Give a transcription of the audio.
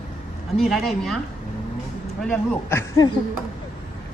อันนี้รายได้เมีย ไว้เลี้ยงลูก